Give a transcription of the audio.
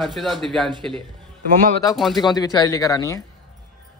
हर्षित और दिव्यांश के लिए। तो मम्मा बताओ कौन सी कौन सी पिचकारी लेकर आनी है?